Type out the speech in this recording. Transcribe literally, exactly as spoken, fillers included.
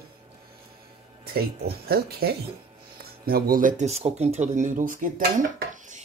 Table. Okay. Now we'll let this cook until the noodles get done.